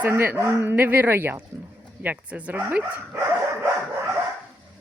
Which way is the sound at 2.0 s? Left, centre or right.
Centre.